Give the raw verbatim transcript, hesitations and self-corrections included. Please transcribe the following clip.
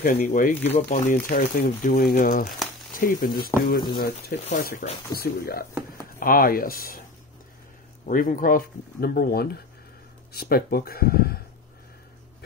Kind of neat way. Give up on the entire thing of doing uh, tape and just do it in a tape plastic wrap. Let's see what we got. Ah, yes. Ravencroft number one. Spec book.